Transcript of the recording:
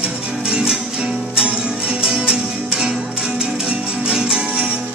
(no speech)